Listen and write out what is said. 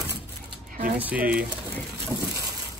You can see.